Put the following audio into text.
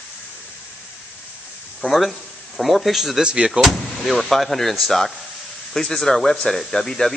For more pictures of this vehicle, there were 500 in stock, please visit our website at